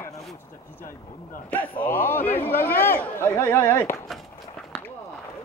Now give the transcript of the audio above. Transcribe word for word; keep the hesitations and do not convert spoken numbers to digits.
안 하고 진짜 디자인 원단. 아, nice nice. 하이 하이 하이 하이.